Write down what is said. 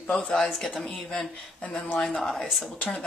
Both eyes, get them even, and then line the eyes. So we'll turn it back.